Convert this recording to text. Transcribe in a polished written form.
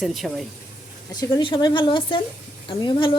সবাই আশা করি সবাই ভালো আছেন, আমিও ভালো।